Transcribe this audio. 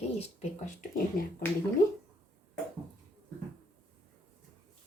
ಎಷ್ಟು ಬೇಕೋ ಅಷ್ಟು ಎಣ್ಣೆ ಹಾಕ್ಕೊಂಡಿದ್ದೀನಿ.